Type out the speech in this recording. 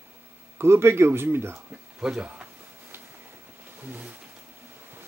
그것밖에 없습니다. 보자.